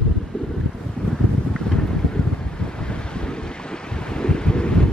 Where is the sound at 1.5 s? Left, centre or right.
Centre.